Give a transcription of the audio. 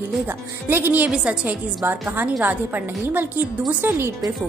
लेगा। लेकिन ये भी सच है कि इस बार कहानी राधे पर नहीं बल्कि दूसरे लीड पर।